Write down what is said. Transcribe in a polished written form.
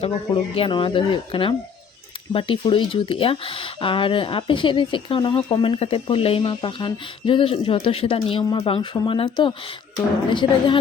ᱠᱚ ᱯᱷᱩᱲᱩᱜ ᱜᱮᱭᱟ᱾ ᱱᱚᱣᱟ ᱫᱚ ᱦᱩᱭᱩᱜ ᱠᱟᱱᱟ ᱵᱟᱹᱴᱤ ᱯᱷᱩᱲᱩᱜ ᱤᱧ ᱡᱩᱛᱮᱜᱼᱟ᱾ ᱟᱨ ᱟᱯᱮ ᱥᱮᱫ ᱨᱮ ᱪᱮᱫᱠᱟ, ᱚᱱᱟ ᱦᱚᱸ ᱠᱚᱢᱮᱱᱴ ᱠᱟᱛᱮ ᱯᱮ ᱞᱟᱹᱭ ᱢᱟ, ᱵᱟᱠᱷᱟᱱ ᱡᱚᱛᱚ ᱥᱮᱫᱟᱜ ᱱᱤᱭᱚᱢ ᱢᱟ ᱵᱟᱝ ᱥᱚᱢᱟᱱᱟ ᱛᱚ᱾ ᱛᱚ ᱟᱞᱮ ᱥᱮᱫᱟᱜ ᱡᱟᱦᱟᱸ